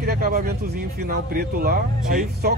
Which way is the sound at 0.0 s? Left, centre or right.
Right.